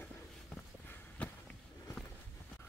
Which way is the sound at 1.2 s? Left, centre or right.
Left.